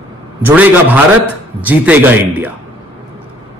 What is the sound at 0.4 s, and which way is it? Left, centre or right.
A man's voice, centre.